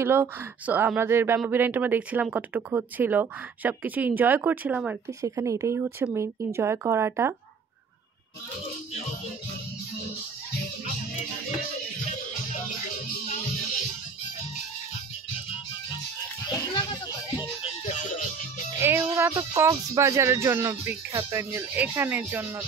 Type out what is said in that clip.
So আমাদের bamboo বিরিয়ানিটা আমরা দেখছিলাম কতটুকু হচ্ছিল, সব কিছু এনজয় করছিলাম আর কি। সেখানে এটাই হচ্ছে মেইন এনজয় করাটা। এগুলা তো কক্সবাজারের জন্য বিখ্যাত অ্যাঞ্জেল, এখানের জন্য।